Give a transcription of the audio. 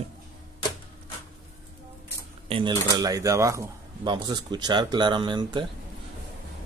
En el relay de abajo. Vamos a escuchar claramente.